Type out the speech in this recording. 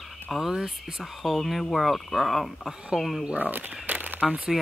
All of this is a whole new world, girl. A whole new world. So yeah.